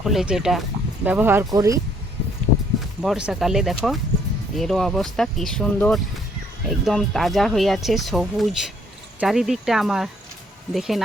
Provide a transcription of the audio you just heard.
হলে যেটা ব্যবহার করি বর্ষাকালে। দেখো এরও অবস্থা কি সুন্দর, একদম তাজা হয়ে আছে, সবুজ চারিদিকটা আমার দেখে।